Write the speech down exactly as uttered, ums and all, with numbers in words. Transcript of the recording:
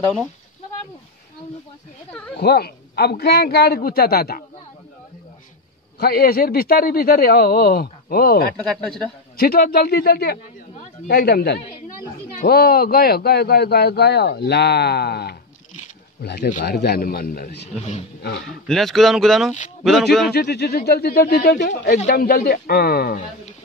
कुदाउनु। अब कहाँ गाडी कुद्छ त त? खै यसरी बिस्तारै बिस्तारै। हो हो हो, काट्नु काट्नु छिटो छिटो, जल्दी जल्दी, एकदम जल्दी। हो गयो गयो गयो गयो गयो। ला उसलाई चाहिँ घर जानु मन रहेछ। लिनुहोस्, कुदाउनु कुदाउनु कुदाउनु छिटो छिटो छिटो, जल्दी जल्दी जल्दी, एकदम जल्दी। अँ।